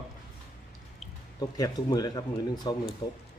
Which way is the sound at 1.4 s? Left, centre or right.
Centre.